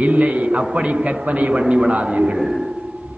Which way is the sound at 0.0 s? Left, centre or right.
Right.